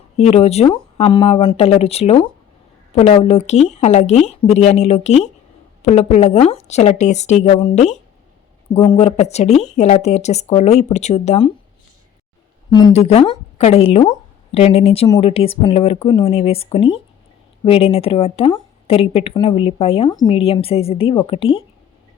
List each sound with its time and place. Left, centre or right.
0.2 s speech: left
12.7 s speech: left